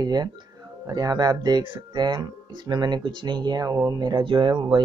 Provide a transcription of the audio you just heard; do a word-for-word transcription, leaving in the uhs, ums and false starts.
है। और यहाँ पे आप देख सकते हैं इसमें मैंने कुछ नहीं किया, वो मेरा जो है वही।